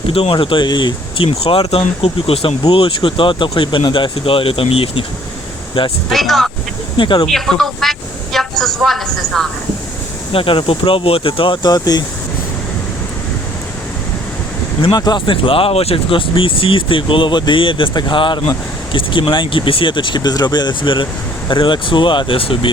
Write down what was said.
Піду, може, той Tim Hortons, куплю якусь там булочку, то хоч би на 10 доларів там їхніх. 10-15. Я кажу, Я потім як це дзвониться з нами. Я кажу, попробувати то, ти. Нема класних лавочок, тако собі сісти коло води, десь так гарно. Якісь такі маленькі бесідочки би зробили собі, релаксувати собі.